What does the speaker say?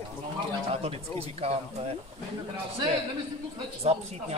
Já to vždycky říkám, to je prostě zapřít.